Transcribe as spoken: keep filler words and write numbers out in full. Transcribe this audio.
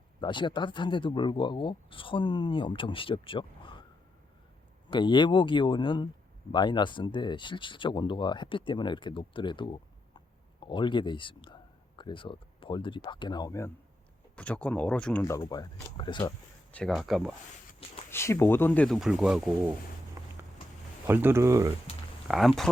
날씨가 따뜻한데도 불구하고 손이 엄청 시렵죠. 그러니까 예보 기온은 마이너스인데 실질적 온도가 햇빛 때문에 이렇게 높더라도 얼게 돼 있습니다. 그래서 벌들이 밖에 나오면 무조건 얼어 죽는다고 봐야 돼요. 그래서 제가 아까 뭐 십오 도인데도 불구하고 벌들을 안 풀어.